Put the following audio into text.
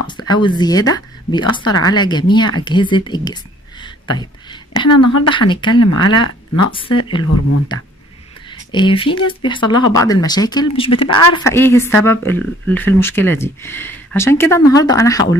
أو الزيادة بيأثر على جميع أجهزة الجسم. طيب إحنا النهاردة هنتكلم على نقص الهرمون ده. في ناس بيحصل لها بعض المشاكل مش بتبقى عارفة إيه السبب في المشكلة دي، عشان كده النهاردة أنا هقول.